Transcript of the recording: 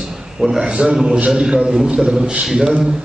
والأحزاب المشاركة بمختلف التشكيلات.